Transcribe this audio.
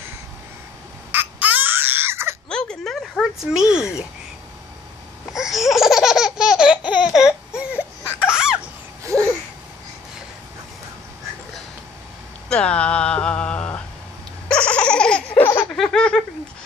Logan, that hurts me. Ah.